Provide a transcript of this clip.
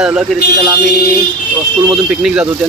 झालं की रितिकाला आम्ही स्कूलमधून पिकनिक जात होते.